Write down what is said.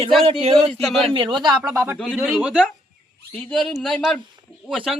તિજોરી મેલવો તો આપણા બાપા તિજોરી. તિજોરી મેલવો છે? તિજોરી નહીં, માર ઓસંગ.